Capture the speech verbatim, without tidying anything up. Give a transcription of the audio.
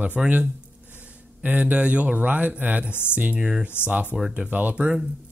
California. And uh, you'll arrive at senior software developer.